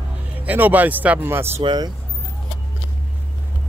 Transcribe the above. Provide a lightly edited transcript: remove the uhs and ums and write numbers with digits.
Ain't nobody stopping my swag.